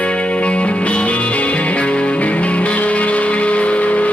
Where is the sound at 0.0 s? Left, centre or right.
Left.